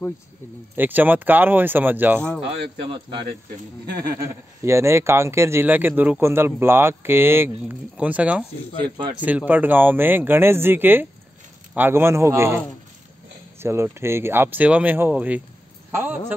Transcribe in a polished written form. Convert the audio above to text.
एक चमत्कार हो है, समझ जाओ। हाँ, एक चमत्कार है। यानी कांकेर जिला के दुर्गकोंदल ब्लॉक के कौन सा गांव? सिलपट। सिलपट गांव में गणेश जी के आगमन हो गए हैं। चलो ठीक है, आप सेवा में हो अभी? हाँ।